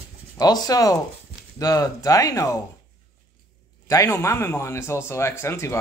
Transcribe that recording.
Also, the Dino Mamemon is also X